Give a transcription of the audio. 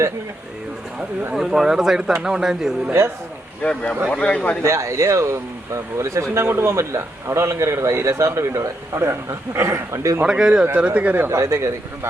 പുഴയുടെ സൈഡിൽ തന്നെ കൊണ്ടുപോയി ചെയ്തു അല്ലേ? അതില് പോലീസ് സ്റ്റേഷന്റെ അങ്ങോട്ട് പോകാൻ പറ്റില്ല, അവിടെ വെള്ളം കയറി കിടക്കും. സാറിന്റെ വീട് അവിടെ. വണ്ടി അവിടെ കയറിയോ? ചെറുത്തി കയറിയോ? ചെറിയത്തെ കയറി.